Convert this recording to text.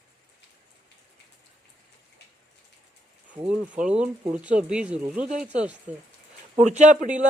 फूल फळून पुढचं बीज रुजू द्यायचं असतं. पुढच्या पिढीला.